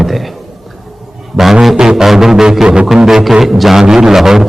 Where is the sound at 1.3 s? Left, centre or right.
Centre.